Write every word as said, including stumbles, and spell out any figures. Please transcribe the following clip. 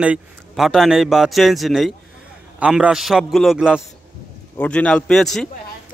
নেই, ফাটা নেই বা চেঞ্জ নেই। আমরা সবগুলো গ্লাস অরিজিনাল পেয়েছি।